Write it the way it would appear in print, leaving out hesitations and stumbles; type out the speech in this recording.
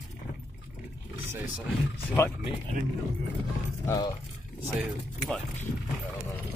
Say something. What? Me? I didn't know you were. Oh, say what? I don't know.